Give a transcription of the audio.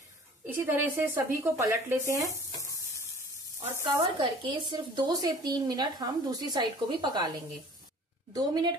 इसी तरह से सभी को पलट लेते हैं और कवर करके सिर्फ 2 से 3 मिनट हम दूसरी साइड को भी पका लेंगे। 2 मिनट।